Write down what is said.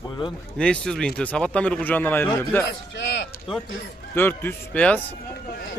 Buyurun. Ne istiyoruz bu Hint'i? Sabahtan beri kucağından ayrılmıyor. Bir de 400. 400 beyaz.